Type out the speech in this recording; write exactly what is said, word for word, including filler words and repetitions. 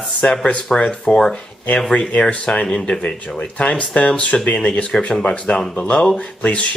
Separate spread for every air sign individually. Timestamps should be in the description box down below. Please